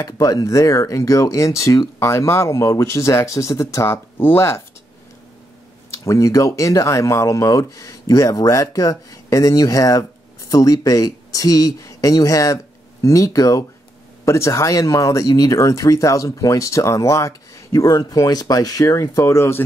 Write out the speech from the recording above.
Button there and go into iModel mode, which is accessed at the top left. When you go into iModel mode, you have Radka, and then you have Felipe T, and you have Nico, but it's a high-end model that you need to earn 3,000 points to unlock. You earn points by sharing photos and